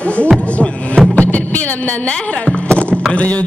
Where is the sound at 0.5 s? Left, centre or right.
Left.